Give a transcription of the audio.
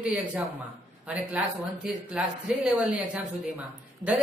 એક્ઝામમાં અને ક્લાસ 1 થી ક્લાસ 3 લેવલની એક્ઝામ સુધીમાં દરેક.